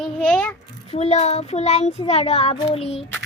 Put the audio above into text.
हे फुलांची झाडं, अबोली.